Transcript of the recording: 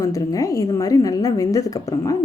வந்துருங்க. இது மாதிரி நல்லா வெந்ததுக்கப்புறமா.